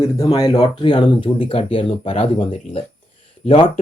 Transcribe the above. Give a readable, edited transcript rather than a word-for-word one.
വിരുദ്ധമായ ലോട്ടറിയാണെന്നും ചൂണ്ടിക്കാട്ടിയായിരുന്നു പരാതി വന്നിട്ടുള്ളത്. ലോട്ടറി.